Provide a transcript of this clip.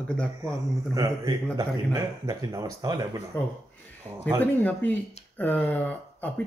අග දක්වා අපි මෙතන හොඳ තේකොළත් අරගෙන දකින්න අවස්ථාව ලැබුණා. ඔව්. මෙතනින් අපි.